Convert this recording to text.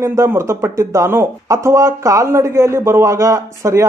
ಮೃತಪಟ್ಟಿದ್ದಾನೋ ಅಥವಾ ಕಾಲ್ನಡಿಗೆಯಲ್ಲಿ ಬರುವಾಗ ಸರಿಯಾದ.